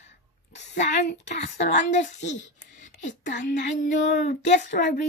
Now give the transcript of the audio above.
Sand castle on the sea. It's the nine this.